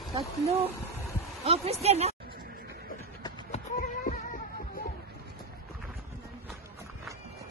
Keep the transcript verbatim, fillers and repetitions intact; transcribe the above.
Tatlo. Oh, Christian, ah.